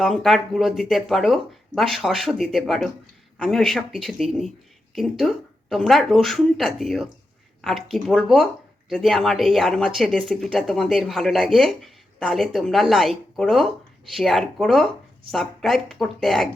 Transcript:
লঙ্কার গুঁড়ো দিতে পারো বা সসও দিতে পারো, আমি ওইসব কিছু দিইনি, কিন্তু তোমরা রসুনটা দিও। আর কি বলবো, যদি আমার এই আর মাছের রেসিপিটা তোমাদের ভালো লাগে তাহলে তোমরা লাইক করো, শেয়ার করো, সাবস্ক্রাইব করতে।